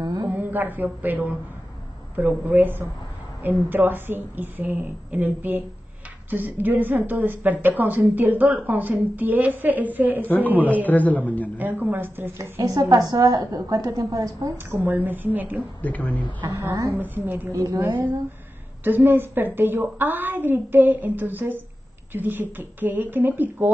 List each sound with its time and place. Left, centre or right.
0.0 s a sound: right
0.3 s a sound: right
1.0 s a woman's voice: right
10.2 s a man's voice: left
10.5 s a woman's voice: right
10.9 s a man's voice: left
11.5 s a woman's voice: right
12.6 s a woman's voice: right
14.7 s a woman's voice: right
15.8 s a man's voice: centre
16.3 s a woman's voice: right
16.9 s a woman's voice: right